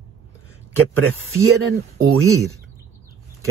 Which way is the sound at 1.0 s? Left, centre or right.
Right.